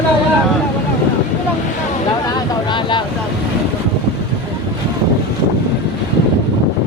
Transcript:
Sa unahan lang.